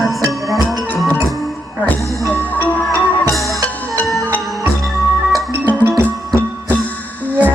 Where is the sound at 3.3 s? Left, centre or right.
Centre.